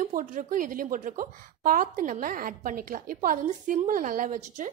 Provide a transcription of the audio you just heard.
போட்டிருக்கோம், இதுலேயும் போட்டிருக்கோம், பார்த்து நம்ம ஆட் பண்ணிக்கலாம். இப்போ அது வந்து சிம்மில் நல்லா வச்சுட்டு.